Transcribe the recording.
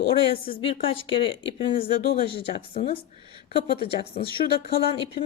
Oraya siz birkaç kere ipinizle dolaşacaksınız, kapatacaksınız. Şurada kalan ipim.